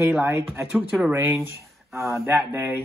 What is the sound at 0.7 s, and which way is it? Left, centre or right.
Speech, centre.